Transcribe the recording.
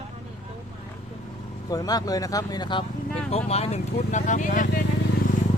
สวยมากเลยนะครับนี่นะครับเป็นโต๊ะไม้หนึ่งชุดนะครับ นี่จะเป็น